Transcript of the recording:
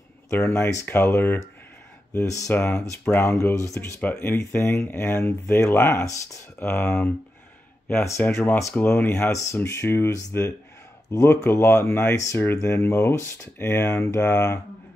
They're a nice color. This brown goes with just about anything, and they last. Yeah, Sandro Moscoloni has some shoes that look a lot nicer than most, and